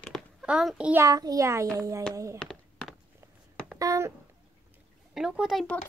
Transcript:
Yeah. Look what I bought.